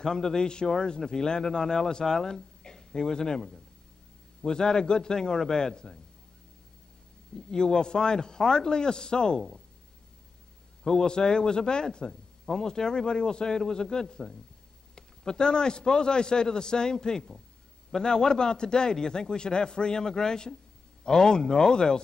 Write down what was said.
Come to these shores, and if he landed on Ellis Island, he was an immigrant. Was that a good thing or a bad thing? You will find hardly a soul who will say it was a bad thing. Almost everybody will say it was a good thing. But then I suppose I say to the same people, but now what about today? Do you think we should have free immigration? Oh, no, they'll